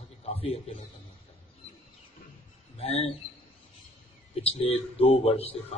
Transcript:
कि काफ़ी अकेलापन लगता है। मैं पिछले 2 वर्ष से।